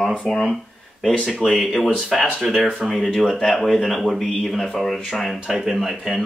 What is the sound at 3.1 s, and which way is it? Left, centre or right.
Speech, centre.